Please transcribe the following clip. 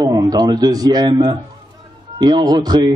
Dans le deuxième et en retrait.